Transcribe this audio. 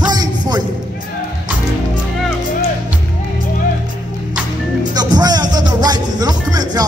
Prayed for you. The prayers of the righteous. And I'm going to come here, y'all.